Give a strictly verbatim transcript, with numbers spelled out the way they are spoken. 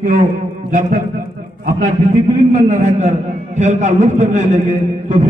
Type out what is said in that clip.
जब तक अपना डिसिप्लिन में न रहकर खेल का लुत्फ नहीं लेंगे तो।